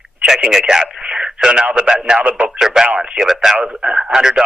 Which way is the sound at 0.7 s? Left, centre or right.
Right.